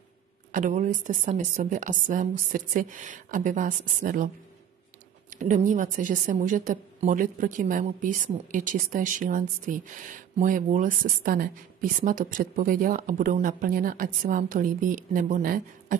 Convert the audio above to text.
A dovolili jste sami sobě a svému srdci, aby vás svedlo. Domnívat se, že se můžete modlit proti mému písmu, je čisté šílenství. Moje vůle se stane. Písma to předpověděla a budou naplněna, ať se vám to líbí nebo ne, ať